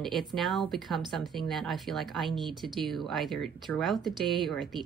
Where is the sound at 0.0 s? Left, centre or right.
Centre.